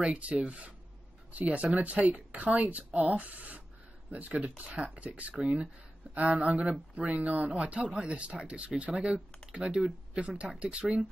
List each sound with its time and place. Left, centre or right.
0.0 s speech: right
5.4 s speech: centre